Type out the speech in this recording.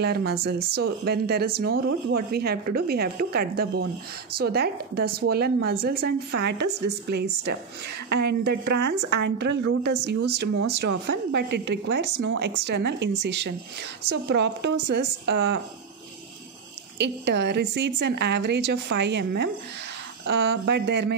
Muscles. So when there is no root, what we have to do, we have to cut the bone so that the swollen muscles and fat is displaced. And the transantral route is used most often, but it requires no external incision. So proptosis, it recedes an average of 5 mm, but there may